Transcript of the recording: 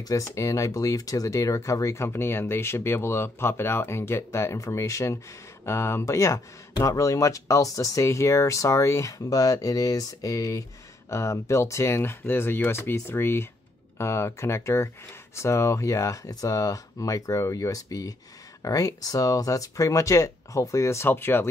This in, I believe, to the data recovery company, and they should be able to pop it out and get that information. But yeah, not really much else to say here. Sorry, but it is a built-in, there's a USB 3 connector. So yeah, it's a micro USB. All right, so that's pretty much it. Hopefully this helped you at least.